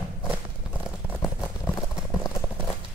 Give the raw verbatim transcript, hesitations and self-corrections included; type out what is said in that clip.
(no speech)